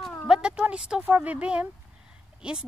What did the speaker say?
But that one is too far, baby. Is